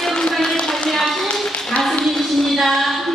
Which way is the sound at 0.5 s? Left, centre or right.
Centre.